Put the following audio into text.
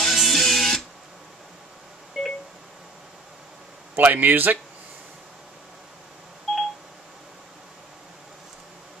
Play music.